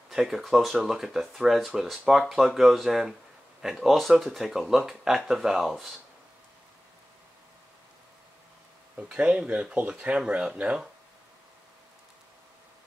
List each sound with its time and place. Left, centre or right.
0.1 s speech: centre
8.9 s speech: centre